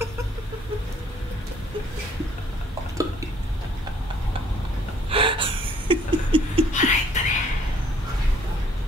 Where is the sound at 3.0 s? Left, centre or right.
Centre.